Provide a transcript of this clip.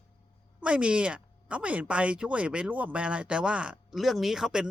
ไม่มีอ่ะเขาไม่เห็นไปช่วยไปร่วมไปอะไร แต่ว่าเรื่องนี้เขาเป็น